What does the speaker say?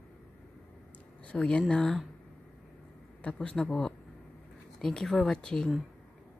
So, yan na. Tapos na po. Thank you for watching.